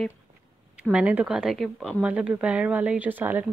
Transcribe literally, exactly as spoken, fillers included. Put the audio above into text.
मैंने तो कहा था कि मतलब दोपहर वाला ही जो सालन।